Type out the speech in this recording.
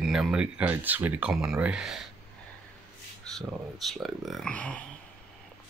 In America, it's very common, right? So it's like that.